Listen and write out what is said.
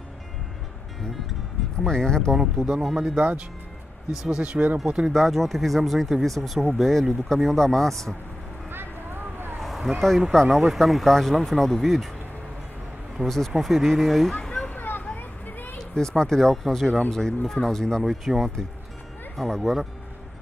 Né? Amanhã retorna tudo à normalidade. E se vocês tiverem a oportunidade, ontem fizemos uma entrevista com o seu Rubélio, do Caminhão da Massa. Tá aí no canal, vai ficar num card lá no final do vídeo, para vocês conferirem aí esse material que nós geramos aí no finalzinho da noite de ontem. Olha lá, agora.